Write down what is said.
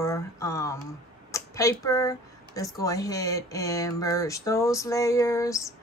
Paper. Let's go ahead and merge those layers.